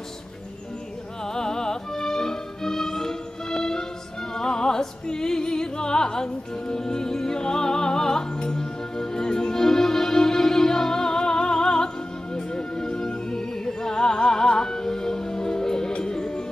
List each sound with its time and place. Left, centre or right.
1.2 s music: centre